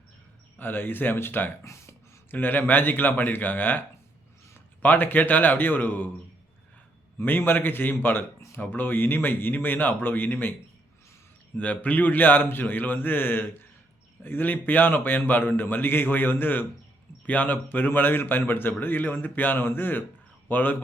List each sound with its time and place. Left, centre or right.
0.6 s a man's voice: left
1.6 s a sound: left
2.3 s a man's voice: left
7.2 s a man's voice: left
11.5 s a man's voice: left